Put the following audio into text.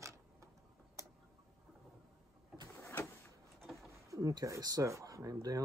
Okay, so I'm down.